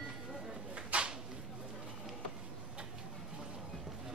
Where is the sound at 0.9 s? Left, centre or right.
Right.